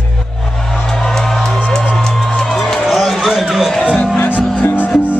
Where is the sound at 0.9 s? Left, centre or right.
Centre.